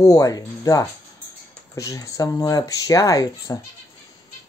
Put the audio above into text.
Болен, да. Со мной общаются.